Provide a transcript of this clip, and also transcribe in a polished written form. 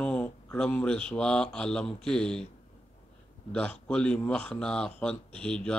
کړم رسوا عالم کې، د ښکلي مخ نه خوند حجاب.